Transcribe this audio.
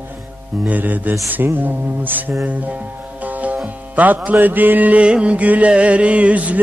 Neredesin sen? Tatlı dillim, güler yüzlüm.